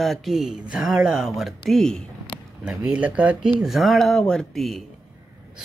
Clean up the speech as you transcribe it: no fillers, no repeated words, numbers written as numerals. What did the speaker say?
काकी झाडावरती, नवील काकी झाडावरती.